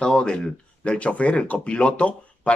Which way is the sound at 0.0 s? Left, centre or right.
Left.